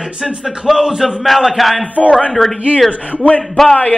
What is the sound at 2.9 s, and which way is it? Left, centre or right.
Speech, left.